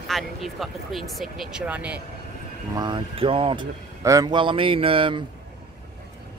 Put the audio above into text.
And you've got the Queen's signature on it. My God. Well, I mean,